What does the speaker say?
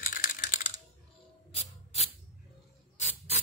(no speech)